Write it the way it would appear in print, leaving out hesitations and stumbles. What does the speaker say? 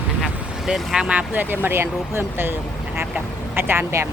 นะครับ เดินทางมาเพื่อจะมาเรียนรู้เพิ่มเติมนะครับกับอาจารย์แบม